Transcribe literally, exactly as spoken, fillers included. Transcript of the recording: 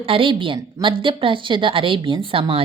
Arabian, ಮಧ್ಯಪ್ರಾಚ್ಯದ Arabian ಸಮಾಜ.